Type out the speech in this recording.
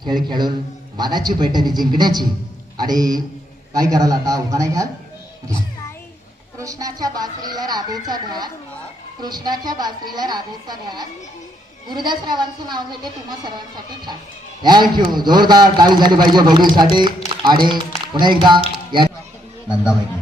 खेळ खेळून मानाची पैठणी जिंकण्याची. आणि काय कराल आता? उखाणा घ्याल? घ्या. कृष्णाच्या बासरीला राधेचा ध्यास, कृष्णाच्या बासरीला राधेचा ध्यास, गुरुदासरावांचं नाव घेते तुम्हा सर्वांसाठी खास. Thank you. जोरदार टाळी झाली पाहिजे बहिणीसाठी. आणि पुन्हा एकदा या नंदाबाई.